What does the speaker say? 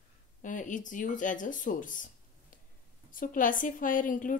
is used as a source. So classifier includes